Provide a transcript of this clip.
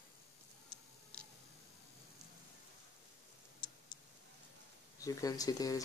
As you can see, there is